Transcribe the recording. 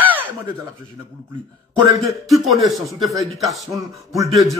Mande sa l ap chèche nan koulouk li. Kote l gen, ki konesans ou te fè edikasyon l pou l te di.